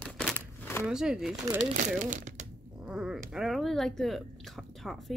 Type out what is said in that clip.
I'm gonna say these flavors too. I don't really like the toffee.